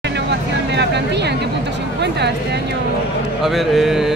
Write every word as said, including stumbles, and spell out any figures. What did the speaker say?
Renovación de la plantilla, ¿en qué punto se encuentra este año? A ver, eh...